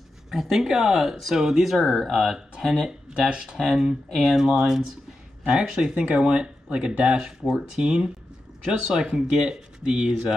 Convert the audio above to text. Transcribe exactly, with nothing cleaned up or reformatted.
I think, uh, so these are uh, ten dash ten A N lines. I actually think I went like a dash fourteen just so I can get these uh,